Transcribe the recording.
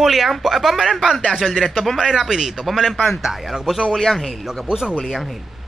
Julián, pónmelo en pantalla, el director, pónmelo ahí rapidito, pónmelo en pantalla. Lo que puso Julián Gil, lo que puso Julián Gil.